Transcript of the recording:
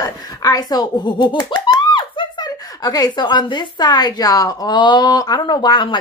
All right, so so excited. Okay, so on this side, y'all, oh, I don't know why I'm like